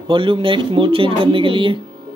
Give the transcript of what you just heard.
Volume next mode change करने के लिए।